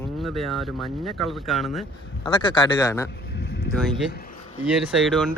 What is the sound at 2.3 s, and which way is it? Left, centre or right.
Speech, centre.